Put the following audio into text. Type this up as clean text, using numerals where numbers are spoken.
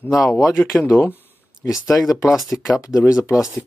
Now what you can do is take the plastic cap. There is a plastic